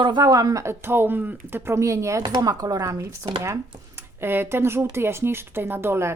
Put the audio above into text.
Kolorowałam te promienie dwoma kolorami w sumie. Ten żółty jaśniejszy tutaj na dole.